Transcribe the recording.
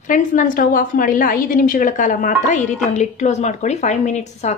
Friends, ನಾನು stove off ಮಾಡಿಲ್ಲ. 5 ನಿಮಿಷಗಳ ಕಾಲ ಮಾತ್ರ ಈ ರೀತಿ ಒಂದು ಲಿಡ್ ಕ್ಲೋಸ್ ಮಾಡ್ಕೊಳ್ಳಿ. 5 ಮಿನಿಟ್ಸ್ ಸಾಕು.